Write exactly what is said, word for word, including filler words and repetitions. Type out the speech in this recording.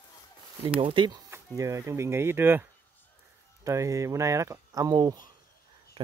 Đi nhổ tiếp, giờ chuẩn bị nghỉ trưa. Trời bữa nay rất âm u.